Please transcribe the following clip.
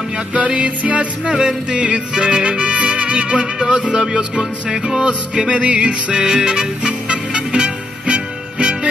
Me acaricias, me bendices, y cuántos sabios consejos que me dices.